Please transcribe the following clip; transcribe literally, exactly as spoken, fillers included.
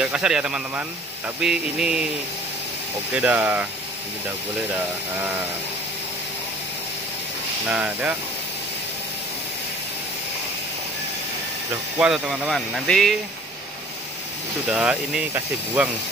Kasar ya teman-teman, tapi ini oke dah, ini udah boleh dah. Nah, nah dia udah kuat tuh teman-teman. Nanti sudah ini kasih buang.